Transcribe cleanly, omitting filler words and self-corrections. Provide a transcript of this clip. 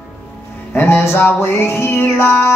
And as I wait here.